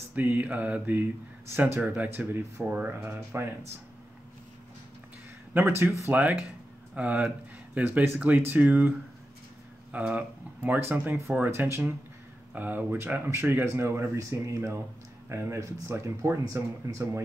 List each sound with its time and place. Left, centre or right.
0.1 s speech: right
5.5 s speech: right
6.0 s speech: centre
9.9 s speech: centre; by 17.2 s right